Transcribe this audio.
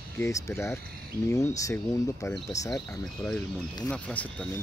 que esperar ni un segundo para empezar a mejorar el mundo. Una frase también.